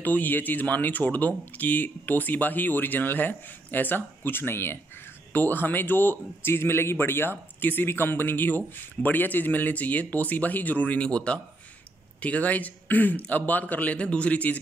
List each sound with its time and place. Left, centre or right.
0.0 s a man's voice: left